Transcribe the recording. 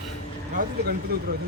राहू तिथे गणपती उतरवायचं.